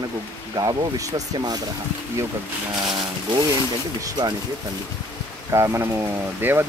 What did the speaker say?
మనకు గావో విశ్వస్య మాతరః. ఈ యొక్క గోవు ఏంటంటే విశ్వానికి తల్లి. మనము.